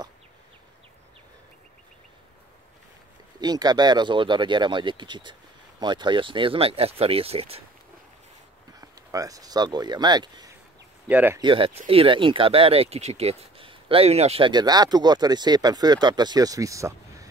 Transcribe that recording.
Inkább erre az oldalra gyere majd egy kicsit, majd ha jössz, nézd meg ezt a részét. Ha ezt szagolja meg. Gyere, jöhetsz, ide, inkább erre egy kicsikét. Leülni a seggedre, átugortad, és szépen föltartasz, jössz vissza.